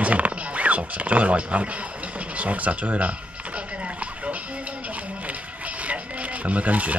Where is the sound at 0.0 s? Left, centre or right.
Right.